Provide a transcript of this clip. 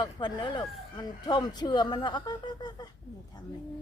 เพิ่นเด้อลูกมันชมเชื่อมันว่าเอาก็ นี่ทำนี่